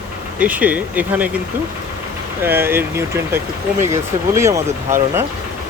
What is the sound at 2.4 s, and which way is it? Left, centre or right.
Speech, centre.